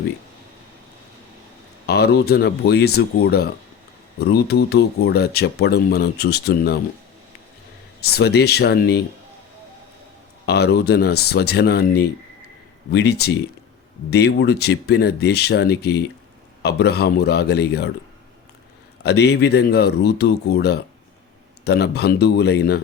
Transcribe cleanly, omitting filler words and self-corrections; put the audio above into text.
ఆ రోజున బోయజు కూడా రూతుతో కూడా చెప్పడం మనం చూస్తున్నాము. స్వదేశాన్ని, ఆ రోజున స్వజనాన్ని విడిచి దేవుడు చెప్పిన దేశానికి అబ్రహాము రాగలిగాడు. అదేవిధంగా రూతు కూడా తన బంధువులైన